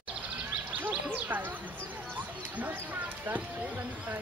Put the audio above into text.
Los, nicht beißen. Darf Rosa nicht beißen.